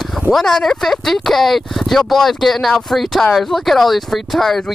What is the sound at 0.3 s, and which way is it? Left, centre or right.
Speech, centre.